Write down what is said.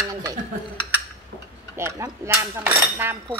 Anh chị. Đẹp lắm, lam không, lam phun.